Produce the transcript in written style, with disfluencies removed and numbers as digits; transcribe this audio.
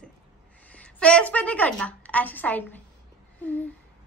Face पे नहीं करना, ऐसे साइड में।